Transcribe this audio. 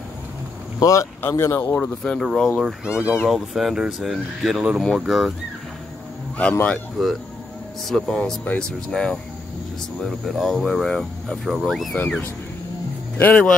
But I'm gonna order the fender roller and we're gonna roll the fenders and get a little more girth. I might put slip-on spacers now, just a little bit all the way around after I roll the fenders. Anyway.